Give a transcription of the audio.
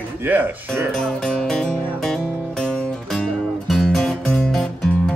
Yeah, sure.